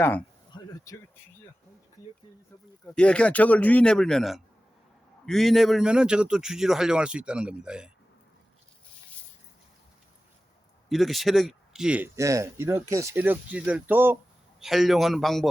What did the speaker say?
아니, 저기 취재 그 옆에 있어 보니까. 예, 그냥 저걸 유인해 불면은 저것도 주지로 활용할 수 있다는 겁니다. 예. 이렇게 세력지, 예, 이렇게 세력지들도 활용하는 방법.